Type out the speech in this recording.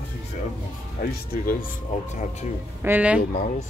I used to do those all the time too. Really? Build models.